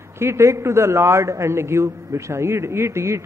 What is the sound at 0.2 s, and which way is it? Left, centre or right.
A woman's voice, right.